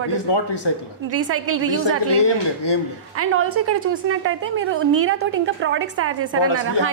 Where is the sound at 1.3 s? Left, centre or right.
Right.